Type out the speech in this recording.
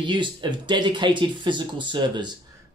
Use of dedicated physical servers.